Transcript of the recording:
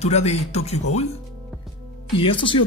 De Tokyo Ghoul. Y esto ha sido